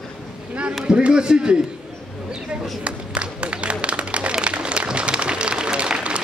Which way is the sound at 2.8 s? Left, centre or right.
Right.